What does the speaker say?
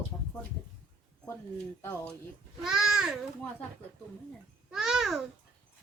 คนเป็น คนต่ออีก งัวซักเกิดตุ่มนี่ไง